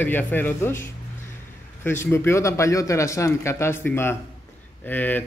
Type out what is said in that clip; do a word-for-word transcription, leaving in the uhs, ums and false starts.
Ενδιαφέροντος. Χρησιμοποιόταν παλιότερα σαν κατάστημα ε,